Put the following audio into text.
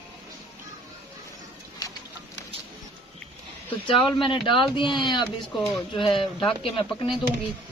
तो चावल मैंने डाल दिए हैं, अब इसको जो है ढक के मैं पकने दूंगी।